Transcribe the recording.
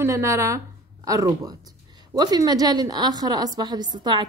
هنا نرى الروبوت. وفي مجال آخر أصبح باستطاعة.